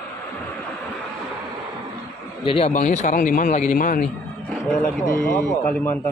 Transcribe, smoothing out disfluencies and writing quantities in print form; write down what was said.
Jadi abang ini sekarang di mana, lagi di mana nih? Saya lagi di Kalimantan.